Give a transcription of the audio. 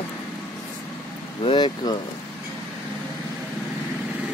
Vehicle.